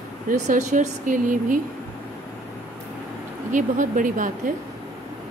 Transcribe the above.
Researchers के लिए भी ये बहुत बड़ी बात है।